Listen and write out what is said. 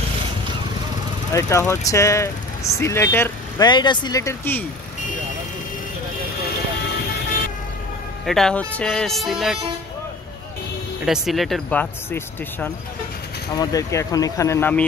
এটা হচ্ছে সিলেটের, ভাই এটা সিলেটের কি? এটা হচ্ছে সিলেট, এটা সিলেটের বাস স্টেশন। আমাদেরকে এখন এখানে নামিয়ে।